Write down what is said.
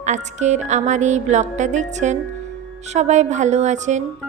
আজকের আমার এই ব্লগটা দেখছেন সবাই ভালো আছেন।